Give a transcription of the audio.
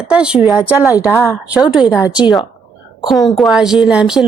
အသက်ရှူရကြပ်လိုက်တာရုပ်တွေသာကြည့်တော့ခွန်ကွာရေလံဖြစ်။